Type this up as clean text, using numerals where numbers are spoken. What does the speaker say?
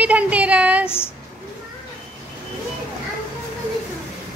Dhanteras.